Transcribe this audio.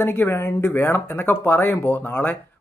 എനിക്ക് വേണ്ടി വേണം എന്നൊക്കെ പറയുമ്പോൾ നാളെ